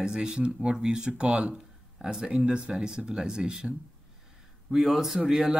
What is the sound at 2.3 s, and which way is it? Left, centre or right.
Speech, right.